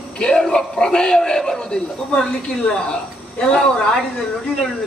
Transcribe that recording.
ಕೇಳುವ ಪ್ರಮೇಯವೇ ಬರುವುದಿಲ್ಲ. ಬರ್ಲಿಕ್ಕಿಲ್ಲ. ಎಲ್ಲ ಅವರು ಆಡಿದ ನುಡಿಗಳನ್ನು.